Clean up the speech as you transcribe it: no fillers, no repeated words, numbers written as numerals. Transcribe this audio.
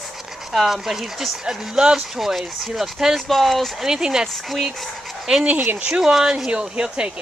But he just loves toys. He loves tennis balls, anything that squeaks, anything he can chew on, he'll take it.